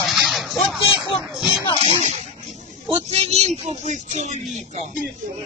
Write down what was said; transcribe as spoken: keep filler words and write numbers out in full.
Оцей хлопчина, оце він побив чоловіка.